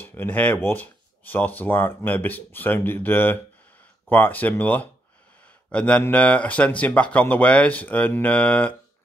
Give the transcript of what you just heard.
And Haywood, sort of like maybe sounded quite similar. And then I sent him back on the ways, and.